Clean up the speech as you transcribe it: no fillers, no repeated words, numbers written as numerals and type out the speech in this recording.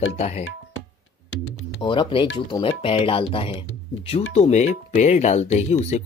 निकलता है और अपने जूतों में पैर डालता है। जूतों में पैर डालते ही उसे।